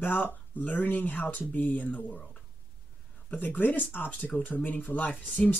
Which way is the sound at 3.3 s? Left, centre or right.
Left.